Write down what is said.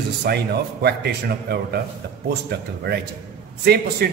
Is a sign of coarctation of aorta, the postductal variety. Same posterior.